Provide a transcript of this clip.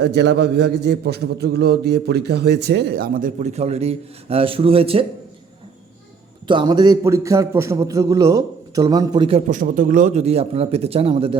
জেলা বা বিভাগে যে প্রশ্নপত্রগুলো দিয়ে পরীক্ষা হয়েছে, আমাদের পরীক্ষা অলরেডি শুরু হয়েছে। তো আমাদের এই পরীক্ষার প্রশ্নপত্রগুলো, চলমান পরীক্ষার প্রশ্নপত্রগুলো যদি আপনারা পেতে চান, আমাদের।